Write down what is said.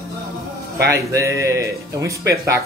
Rapaz, é um espetáculo.